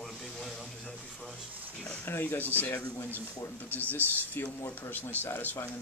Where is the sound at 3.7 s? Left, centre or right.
Left.